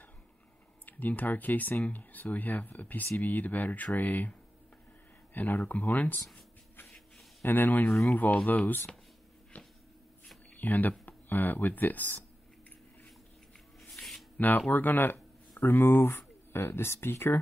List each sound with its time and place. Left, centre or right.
0.8 s speech: left
5.3 s speech: left
7.4 s speech: left
10.6 s speech: left
13.7 s a sound: centre
14.3 s a sound: left
14.7 s speech: left